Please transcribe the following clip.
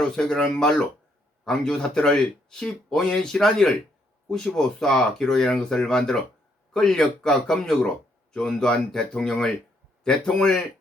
새기라는 말로 광주 사태를 15년이 지난 일을 95 수사 기록이라는 것을 만들어 권력과 검력으로 전두환 대통령을